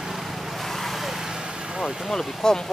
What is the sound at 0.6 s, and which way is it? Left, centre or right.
Vehicle, centre.